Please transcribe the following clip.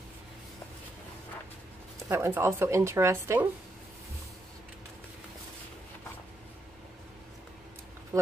That one's also interesting.